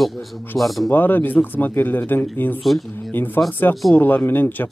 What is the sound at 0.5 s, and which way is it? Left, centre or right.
Speech, centre.